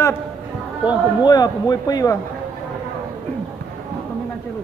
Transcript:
បង6 6 2បាទ។ មានណាចេះ។